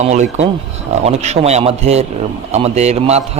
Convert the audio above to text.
আসসালামু আলাইকুম। অনেক সময় আমাদের মাথা।